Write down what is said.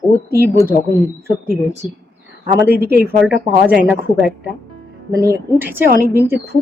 অতীব জঘন্য, সত্যি বলছি। আমাদের এদিকে এই ফলটা পাওয়া যায় না খুব একটা, মানে উঠেছে অনেক দিন যে খুব।